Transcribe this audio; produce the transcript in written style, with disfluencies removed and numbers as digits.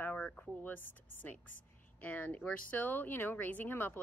Our coolest snakes. And we're still, you know, raising him up a